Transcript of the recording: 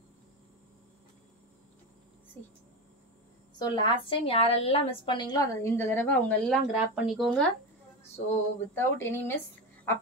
So last time யாரெல்லாம் miss பண்ணீங்களோ அதை இந்த தடவை அவங்க எல்லாம் கிராப் பண்ணிக்கோங்க. So without any miss.